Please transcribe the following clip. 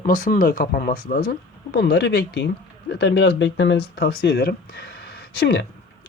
Masının da kapanması lazım. Bunları bekleyin. Zaten biraz beklemenizi tavsiye ederim. Şimdi.